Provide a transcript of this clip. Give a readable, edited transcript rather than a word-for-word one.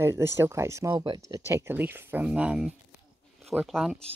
They're still quite small, but take a leaf from 4 plants.